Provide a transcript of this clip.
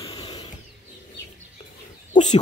O